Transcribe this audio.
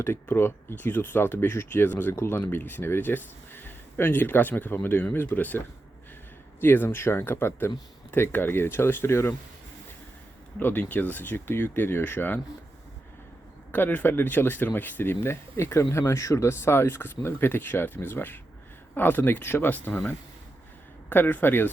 Tek Pro 236 53 cihazımızın kullanım bilgisini vereceğiz. Öncelikle açma kapama düğmemiz burası. Cihazımı şu an kapattım. Tekrar geri çalıştırıyorum. Loading yazısı çıktı. Yükleniyor şu an. Kaloriferleri çalıştırmak istediğimde ekranın hemen şurada sağ üst kısmında bir petek işaretimiz var. Altındaki tuşa bastım hemen. Kalorifer yazısı.